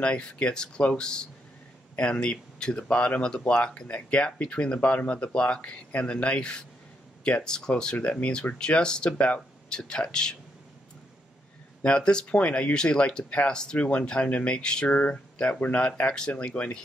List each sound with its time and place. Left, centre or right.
0.0 s speech: left
11.8 s speech: centre